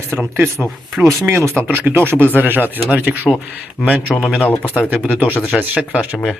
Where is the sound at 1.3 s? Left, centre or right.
Right.